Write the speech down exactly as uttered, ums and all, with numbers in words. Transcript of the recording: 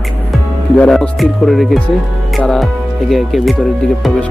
যারা অস্থির করে রেখেছে তারা একে একে ভিতরের দিকে প্রবেশ।